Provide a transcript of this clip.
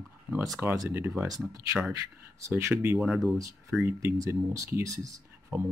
and what's causing the device not to charge. So it should be one of those three things in most cases for